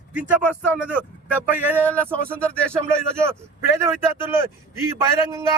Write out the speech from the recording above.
కించపరుస్తూ ఉన్నది. 75 ఏళ్ల స్వతంత్ర దేశంలో ఈరోజు పేద విద్యార్థులను ఈ బహిరంగంగా.